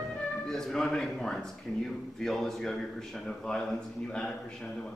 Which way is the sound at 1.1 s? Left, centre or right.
Centre.